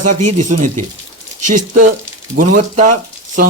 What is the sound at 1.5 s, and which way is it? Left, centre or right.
A man's voice, right.